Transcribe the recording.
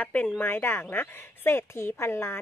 เป็นไม้ด่างนะ เศรษฐีพันล้าน